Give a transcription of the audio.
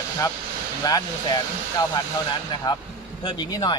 ครับ1,109,000เท่านั้นนะครับ เพิ่มอีกนิดหน่อย